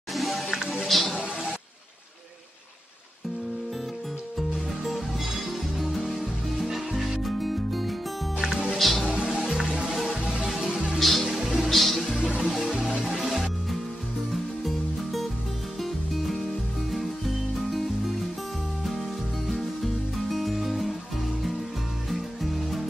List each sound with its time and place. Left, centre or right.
0.1 s music: centre
4.4 s music: centre
9.0 s music: right
10.5 s music: centre
11.3 s music: centre
11.7 s music: centre
12.2 s music: right
13.3 s music: centre
17.6 s music: centre
22.1 s music: centre